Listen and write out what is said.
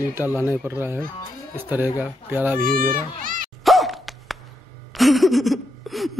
ईटा लाने पड़ रहा है। इस तरह का प्यारा व्यू मेरा।